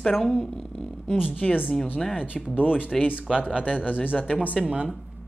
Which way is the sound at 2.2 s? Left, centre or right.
Right.